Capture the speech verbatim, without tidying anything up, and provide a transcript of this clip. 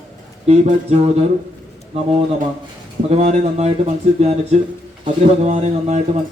ദീപജ്യോതിർ നമോ നമ. ഭഗവാനെ നന്നായിട്ട് മനസ്സിൽ ധ്യാനിച്ച്, അഗ്നി ഭഗവാനെ നന്നായിട്ട് മനസ്സിൽ.